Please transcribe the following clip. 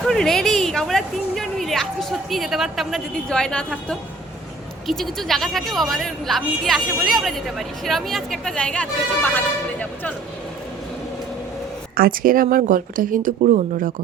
Ready আমরা তিনজন মিলে। আজকে সত্যিই যেতে পারতাম না যদি জয় না থাকতো। কিছু কিছু জায়গা থাকে ও আমাদের লামিয়ে দিয়ে আসে বলেই আমরা যেতে পারি। সেরকমই আজকে একটা জায়গা, আজকে হচ্ছে বাহাদুরপুরে যাবো, চলো। আজকের আমার গল্পটা কিন্তু পুরো অন্যরকম।